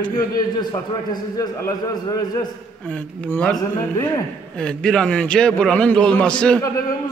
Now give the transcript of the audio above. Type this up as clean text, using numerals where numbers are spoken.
Vergi ödeyeceğiz, fatura keseceğiz, alacağız, vereceğiz. Evet, bunlar Malzeme değil mi? Evet, bir an önce buranın dolması. KDV'miz.